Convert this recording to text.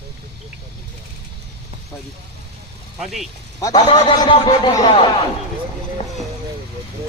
10. 10వ జతగా పోటీకి రావాలి.